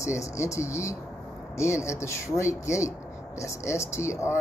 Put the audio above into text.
Says, enter ye in at the strait gate. That's S-T-R-A-I-T.